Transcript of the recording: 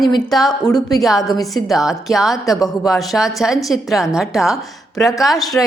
ನಿಮಿತ್ತ ಉಡುಪಿಗೆ ಆಗಮಿಸಿದ್ದ ಖ್ಯಾತ ಬಹುಭಾಷಾ ಚಲನಚಿತ್ರ ನಟ ಪ್ರಕಾಶ್ ರೈ.